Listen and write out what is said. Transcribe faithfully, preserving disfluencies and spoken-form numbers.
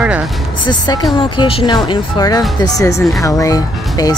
It's the second location now in Florida. This is an L A based.